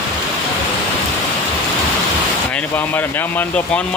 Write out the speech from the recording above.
એને પણ અમારા મહેમાન તો ફોનમાં.